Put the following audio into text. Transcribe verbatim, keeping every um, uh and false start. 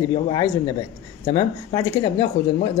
اللي بيبقى عايزه النبات. تمام. بعد كده بناخد الماء.